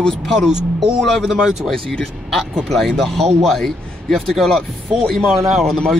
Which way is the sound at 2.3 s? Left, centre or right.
Centre.